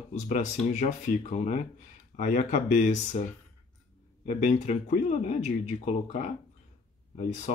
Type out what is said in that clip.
Os bracinhos já ficam, né? Aí a cabeça é bem tranquila, né, de colocar. Aí só.